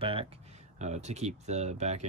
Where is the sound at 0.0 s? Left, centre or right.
Centre.